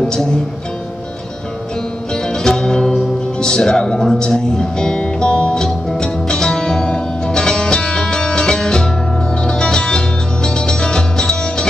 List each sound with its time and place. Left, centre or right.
0.0 s speech: centre
2.2 s music: centre